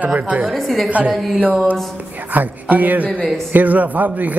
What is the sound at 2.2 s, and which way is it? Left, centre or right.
A man's voice, right.